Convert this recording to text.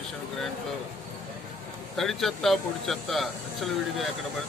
గ్రాంట్లో తడి చెత్త, పొడి చెత్త విచ్చలవిడిగా ఎక్కడ పడితే.